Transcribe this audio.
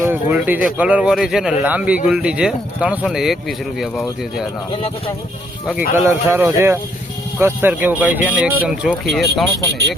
ગુલટી છે, કલર વાળી છે ને લાંબી ગુલટી છે. 321 રૂપિયા ભાવ થયો છે આનો. બાકી કલર સારો છે, કસ્તર કેવું કઈ છે ને, એકદમ ચોખ્ખી છે. 301.